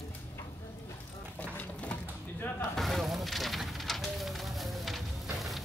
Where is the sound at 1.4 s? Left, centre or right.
Centre.